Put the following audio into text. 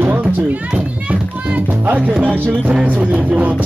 Want to. I can actually dance with you if you want.